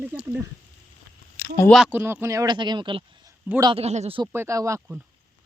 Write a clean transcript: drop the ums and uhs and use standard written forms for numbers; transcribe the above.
आपलं. वाकून वाकून एवढ्या सगळ्या मकाला बुडात घालायचं सोपं आहे काय वाकून?